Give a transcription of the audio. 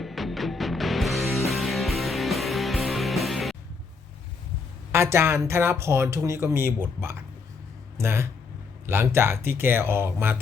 อาจารย์ธนพรช่วงนี้ก็มีบทบาท นะ หลังจากที่แกออกมา